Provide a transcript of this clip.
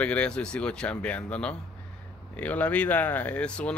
Regreso y sigo chambeando, ¿no? Digo, la vida es una.